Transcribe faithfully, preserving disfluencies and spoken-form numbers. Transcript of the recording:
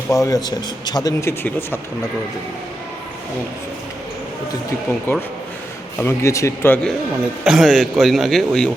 পাওয়া গেছে, ছাদের নিচে ছিল, ছাদ ঠান্ডা করার জন্য এমন কিছু। অতীশ দীপঙ্কর, আমি গিয়েছি একটু আগে, মানে কয়েকদিন আগে ওই।